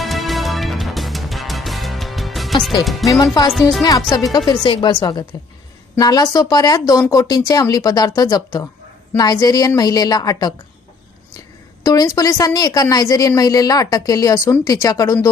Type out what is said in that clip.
नमस्ते, Memon fast news में आप सभी का फिर से एक बार स्वागत है. नालासोपाऱ्यात 2 कोटींचे अंमली पदार्थ जप्त, नायजेरियन महिलेला अटक. तुळींज पोलिसांनी एका नायजेरियन महिलेला अटक केली असून तिच्याकडून